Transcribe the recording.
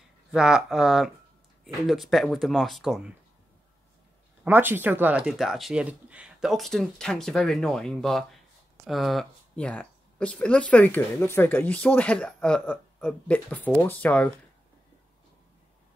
that it looks better with the mask on. I'm actually so glad I did that, actually. Yeah, the oxygen tanks are very annoying, but yeah, it looks very good. It looks very good. You saw the head a bit before, so.